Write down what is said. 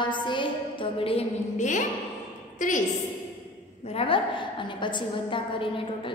આવશે? તગડે મીંડે 30, બરાબર? અને પછી વત્તા કરીને ટોટલ.